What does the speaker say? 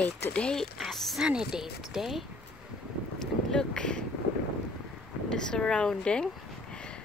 Today, a sunny day today. And look, the surrounding.